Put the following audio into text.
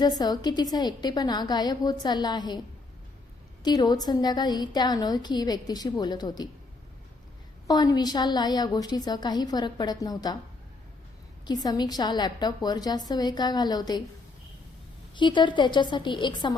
जसं की तिचा एकटेपणा गायब होत चालला आहे. ती रोज संध्याकाळी त्या अनोळखी व्यक्तीशी बोलत होती. पण विशालला या गोष्टीचा काही फरक पडत नव्हता की समीक्षा लॅपटॉपवर जास्त वेळ का घालवते. ही तर त्याच्यासाठी एक.